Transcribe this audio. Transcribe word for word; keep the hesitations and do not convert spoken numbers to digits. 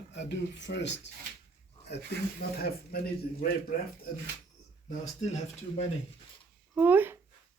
I do first. I think not have many grape left and now still have too many. โอ้ย